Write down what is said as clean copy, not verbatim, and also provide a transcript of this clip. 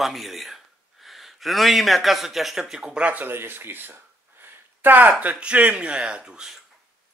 Familie. Și nu-i nimeni acasă, te aștepte cu brațele deschise. Tată, ce mi-ai adus?